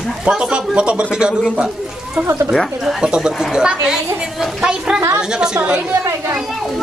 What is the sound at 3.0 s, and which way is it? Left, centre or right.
A child's voice, centre.